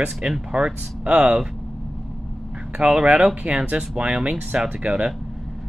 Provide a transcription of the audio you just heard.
Risk in parts of Colorado, Kansas, Wyoming, South Dakota,